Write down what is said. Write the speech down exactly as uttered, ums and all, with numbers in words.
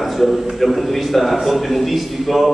Da un punto di vista contenutistico.